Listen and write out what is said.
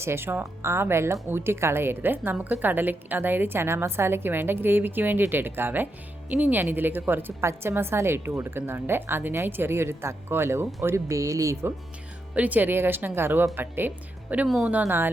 ശേഷം ആ വെള്ളം ഊറ്റിക്കളയരുത്. നമുക്ക് കടല, അതായത് ചന മസാലയ്ക്ക് വേണ്ട ഗ്രേവിക്ക് വേണ്ടിയിട്ട് എടുക്കാവേ. ഇനി ഞാനിതിലേക്ക് കുറച്ച് പച്ചമസാല ഇട്ട് കൊടുക്കുന്നുണ്ട്. അതിനായി ചെറിയൊരു തക്കോലവും ഒരു ബേ ലീഫും ഒരു ചെറിയ കഷ്ണം കറുവപ്പട്ടയും ഒരു 3-4